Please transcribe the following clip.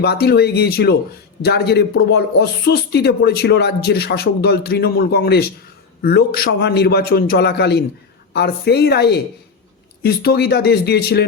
বাতিল হয়ে গিয়েছিল, যার জেরে প্রবল অস্বস্তিতে পড়েছিল রাজ্যের শাসক দল তৃণমূল কংগ্রেস লোকসভা নির্বাচন চলাকালীন। আর সেই রায়ে স্থগিতাদেশ দিয়েছিলেন।